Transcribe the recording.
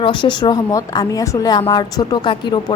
অশেষ রহমত। আমি আসলে আমার ছোট কাকির ওপর।